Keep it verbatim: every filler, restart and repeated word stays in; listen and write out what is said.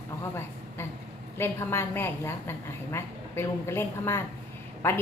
เอาเข้าไปนั่นเล่นผ้าม่านแม่อีกแล้วนั่นอ่ะเห็นไหมไปรุมกันเล่นผ้าม่าน